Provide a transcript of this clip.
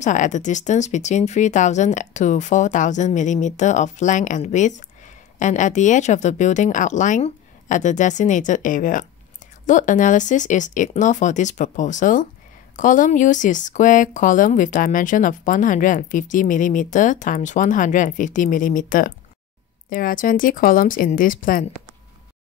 Are at the distance between 3,000 to 4,000 mm of length and width, and at the edge of the building outline at the designated area. Load analysis is ignored for this proposal. Column used is square column with dimension of 150 mm times 150 mm. There are 20 columns in this plan.